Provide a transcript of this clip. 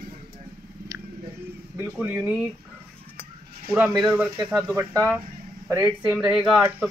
बिल्कुल यूनिक, पूरा mirror work के साथ दुपट्टा। रेट सेम रहेगा 800।